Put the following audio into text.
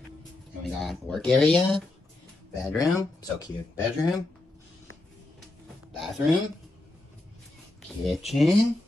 And we got work area, bedroom, so cute. Bedroom, bathroom, kitchen.